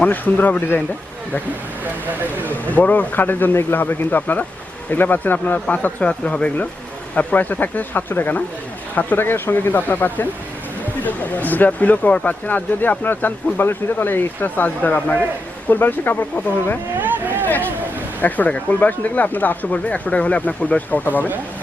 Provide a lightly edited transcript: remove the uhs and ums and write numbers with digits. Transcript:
অনেক সুন্দর হবে ডিজাইনটা, দেখেন। বড় খাটের জন্য এগুলো হবে কিন্তু আপনারা এগুলো পাচ্ছেন আপনারা 5 হাত 6 হাতের হবে এগুলো। আর প্রাইসটা থাকছে 700 টাকা না? 700 টাকার সঙ্গে কিন্তু আপনারা পাচ্ছেন দুটা পিলো কভার পাচ্ছেন। আর যদি আপনারা চান ফুল বালিশ নিতে, তাহলে এক্সট্রা চার্জ দিতে হবে আপনাকে। ফুল বালিশের কাপড় কত হবে? 100 টাকা। ফুল বালিশ নিতে গেলে আপনাদের 800 পড়বে। 100 টাকা হলে আপনার ফুল বালিশ কাপড়টা পাবেন।